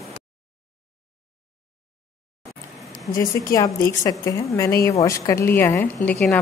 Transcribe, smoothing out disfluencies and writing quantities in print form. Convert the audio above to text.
जैसे कि आप देख सकते हैं मैंने ये वॉश कर लिया है, लेकिन आप